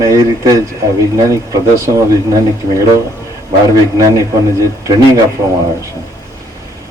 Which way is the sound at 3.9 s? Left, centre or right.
Right.